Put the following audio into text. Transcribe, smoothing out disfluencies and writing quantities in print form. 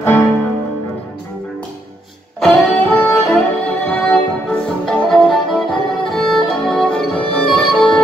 (no speech)